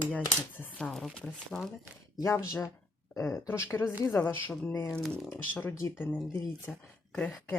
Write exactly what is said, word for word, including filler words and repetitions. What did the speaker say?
Яйця цесарок прислали. Я вже е, трошки розрізала, щоб не шарудіти ним. Дивіться, крихке.